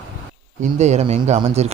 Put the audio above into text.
இந்த இடம் எங்கே அமைஞ்சிருக்கு?